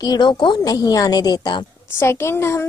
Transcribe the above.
कीड़ों को नहीं आने देता। सेकंड हम